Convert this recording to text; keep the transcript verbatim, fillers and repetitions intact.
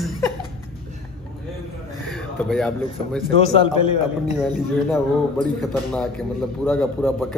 तो भाई आप लोग समझ सकते हो दो साल पहले वाली। अपनी वाली जो है ना वो बड़ी खतरनाक है, मतलब पूरा का पूरा बकरा।